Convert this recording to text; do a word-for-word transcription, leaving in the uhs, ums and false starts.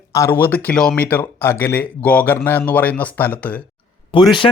അറുപത് കിലോമീറ്റർ അകലെ ഗോകർണ എന്ന് പറയുന്ന സ്ഥലത്ത് പുരുഷൻ.